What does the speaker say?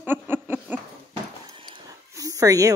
For you.